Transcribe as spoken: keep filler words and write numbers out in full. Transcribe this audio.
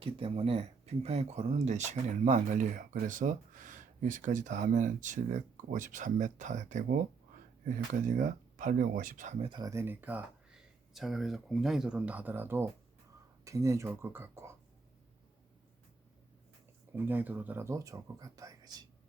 때문에 팽팽하게 고르는데 시간이 얼마 안 걸려요. 그래서 여기서까지 다 하면 칠백오십삼 미터 되고 여기까지가 팔백오십사 미터가 되니까 작업해서 공장이 들어온다 하더라도 굉장히 좋을 것 같고, 공장이 들어오더라도 좋을 것 같다 이거지.